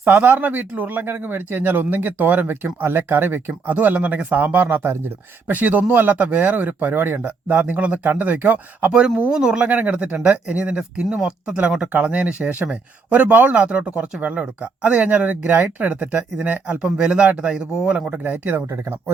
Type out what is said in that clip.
സാധാരണ വീട്ടിൽ ഉരുളൻകിഴങ്ങ് മേടിച്ച് കഴിഞ്ഞാൽ ഒന്നെങ്കിൽ തോരൻ വെക്കും, അല്ലെ കറി വെക്കും, അതും അല്ലെന്നുണ്ടെങ്കിൽ സാമ്പാറിനകത്ത് അരിഞ്ഞിടും. പക്ഷേ ഇതൊന്നും അല്ലാത്ത വേറെ ഒരു പരിപാടിയുണ്ട്. ദാ നിങ്ങളൊന്ന് കണ്ടു വെക്കോ. അപ്പോൾ ഒരു 3 ഉരുളൻകിഴങ്ങ് എടുത്തിട്ടുണ്ട്. ഇനി ഇതിന്റെ സ്കിന്ന് മൊത്തത്തിൽ അങ്ങോട്ട് കളഞ്ഞതിന് ശേഷമേ ഒരു ബൗളിനകത്തിലോട്ട് കുറച്ച് വെള്ളം എടുക്കുക. അത് കഴിഞ്ഞാൽ ഒരു ഗ്രൈറ്റർ എടുത്തിട്ട് ഇതിനെ അല്പം വലുതായിട്ട് ദാ ഇതുപോലെ അങ്ങോട്ട് ഗ്രൈറ്റ് ചെയ്ത് അങ്ങോട്ട് എടുക്കണം.